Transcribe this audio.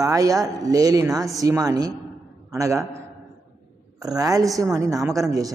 రాయలేలిన సీమ అని, అనగా రాయలసీమ అని నామకరణం చేశారు.